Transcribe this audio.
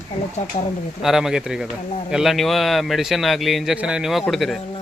ಎಲ್ಲ ಚೊಕ್ಕ ಆರಾಮ ಆಗೈತ್ರಿ. ಆರಾಮಾಗೈತ್ರಿ ಈಗ ಅದು ಎಲ್ಲ. ನೀವು ಮೆಡಿಸಿನ್ ಆಗಲಿ, ಇಂಜೆಕ್ಷನ್ ಆಗಲಿ ನೀವೇ ಕೊಡ್ತೀರಿ?